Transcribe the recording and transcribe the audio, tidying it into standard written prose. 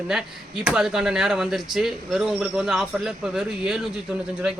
இருந்தேன். இப்போ அதுக்கான நேரம் வந்துருச்சு. வெறும் உங்களுக்கு வந்து ஆஃபரில் இப்போ வெறும் 795 ரூபாய்க்கு.